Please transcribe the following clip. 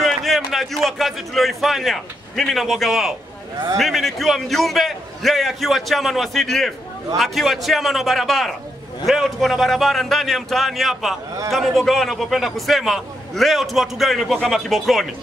Wenyewe mnajua kazi tulioifanya mimi na Mbwaga wao. Mimi nikiwa mjumbe, yeye akiwa chairman wa CDF, akiwa chairman wa barabara. Leo tuko na barabara ndani ya mtaani hapa, kama Mbwaga wao anavyopenda kusema, leo tuwatugawe imekuwa kama kibokoni.